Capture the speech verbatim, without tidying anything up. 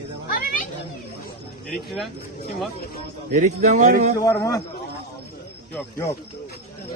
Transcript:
Erikli'den kim var? Erikli'den var mı? Erikli var mı? Yok. Yok.